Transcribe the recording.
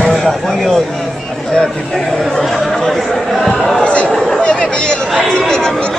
El apoyo y ya bienvenido. Sí, voy a ver que lleguen los.